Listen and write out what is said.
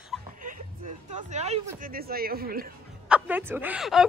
Tosin, how you putting this on your vlog? I'm going to.